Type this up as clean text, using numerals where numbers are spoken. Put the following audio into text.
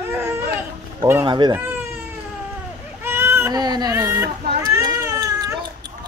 Ơ, anai ƀiă anai. Anai, anai, anai.